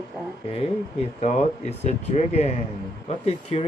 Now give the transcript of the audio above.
Okay, he thought it's a dragon. What did Curious